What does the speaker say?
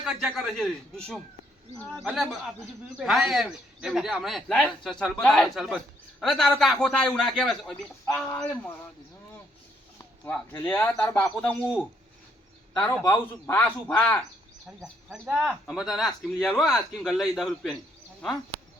કજ્જા કરે છે. અલે હા, એ બીજા હમણે લાય. શરબત આવે, શરબત. અરે તારો કાકો થાય એવું ના કહેવાય. ઓય બે. અરે મારા દીકરો. વાહ, ઘેલિયા, તારો બાપો તો હું તારો ભાવ શું ભા શું ભા. અમે તને આઈસ્ક્રીમ લઈ આલો, આઈસ્ક્રીમ ગલ્લા 10 રૂપિયાની. હા.